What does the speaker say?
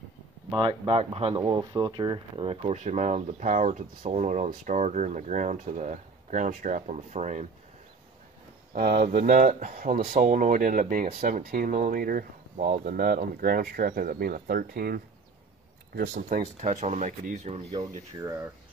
Back behind the oil filter, and of course we mounted the power to the solenoid on the starter and the ground to the ground strap on the frame. The nut on the solenoid ended up being a 17 millimeter, while the nut on the ground strap ended up being a 13. Just some things to touch on to make it easier when you go get your